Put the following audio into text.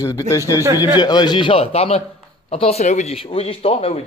Zbytečně, když vidím, že ležíš, hele, tamhle, a to asi neuvidíš. Uvidíš to? Neuvidíš.